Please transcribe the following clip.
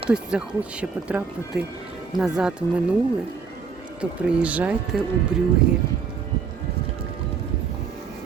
Хтось захоче потрапити назад в минуле, то приїжджайте у Брюгге.